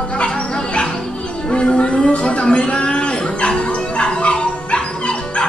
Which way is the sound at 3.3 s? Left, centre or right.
Left.